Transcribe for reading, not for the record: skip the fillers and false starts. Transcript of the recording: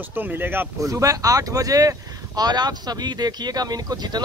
दोस्तों मिलेगा फुल। सुबह 8 बजे। और आप सभी देखिएगा, हम इनको जितना।